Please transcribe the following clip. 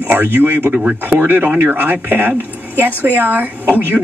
Are you able to record it on your iPad? Yes, we are. Oh, you